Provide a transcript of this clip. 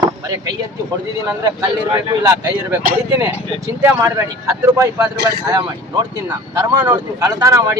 ಬರೀ ಕೈ ಎತ್ತಿ ಹೊಡೆದಿದ್ದೀನಿ ಅಂದ್ರೆ ಕಲ್ಲಿರ್ಬೇಕು, ಇಲ್ಲ ಕೈ ಇರ್ಬೇಕು. ಹೊಡಿತೀನಿ, ಚಿಂತೆ ಮಾಡಬೇಡಿ. 10 ರೂಪಾಯಿ 20 ರೂಪಾಯಿ ಸಹಾಯ ಮಾಡಿ ನೋಡ್ತೀನಿ ನಾನು. ಧರ್ಮ ನೋಡ್ತೀನಿ, ಕಳ್ತನ ಮಾಡಿ.